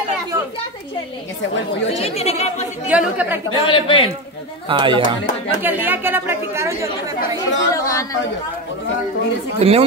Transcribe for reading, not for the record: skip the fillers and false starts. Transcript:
Que se vuelvo yo, Chele. Yo nunca he practicado. Ay, ya. Porque el día que la practicaron yo no me Tenía un